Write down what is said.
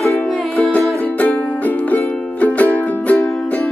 मैं और तू।